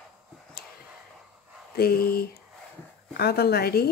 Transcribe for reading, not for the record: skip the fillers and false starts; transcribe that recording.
The other lady